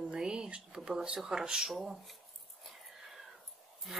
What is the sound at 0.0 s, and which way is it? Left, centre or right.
Speech, centre.